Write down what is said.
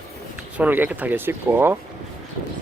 손을 깨끗하게 씻고.